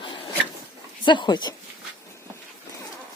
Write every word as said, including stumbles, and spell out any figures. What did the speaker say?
Заходь.